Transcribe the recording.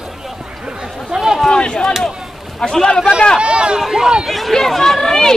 ¡Ayúdalo para acá!